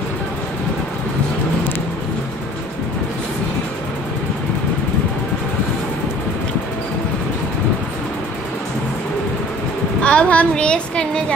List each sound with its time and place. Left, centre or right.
10.0 s a woman's voice: left